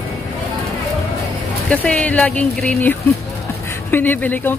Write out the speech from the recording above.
Kasi laging green yung binibili kong.